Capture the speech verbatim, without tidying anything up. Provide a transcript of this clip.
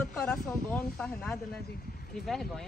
De coração bom, não faz nada, né? De... Que vergonha.